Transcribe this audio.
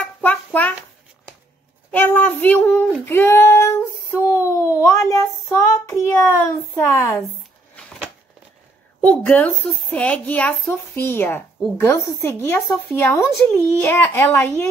Quá, quá. Ela viu um ganso! Olha só, crianças! O ganso segue a Sofia. O ganso seguia a Sofia. Onde ele ia, ela ia.